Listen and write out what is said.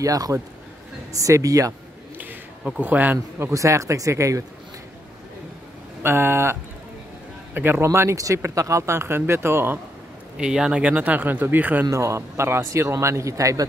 یاخود سێبیە، وەکو خۆیان وەکو سایەق تەکسیەکەی وت. ئەگەر ڕۆمانی کچەی پرتەقاڵتان خوێنبێتەوە یان ئەگەر نەتان خوێنتەوە بیخوێننەوە، بەڕاستی ڕۆمانێکی تایبەت.